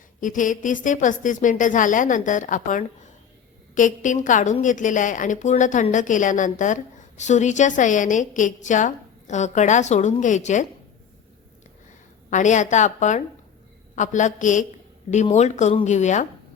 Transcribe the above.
इथे 30 ते 35 मिनटं झाल्यानंतर आपण केक टीन काढून घेतलेला आहे आणि पूर्ण थंड केल्यानंतर सुरीच्या साहाय्याने केकच्या कडा सोडून घ्यायचे आहेत. आणि आता आपण आपला केक डिमोल्ड करून घेऊया.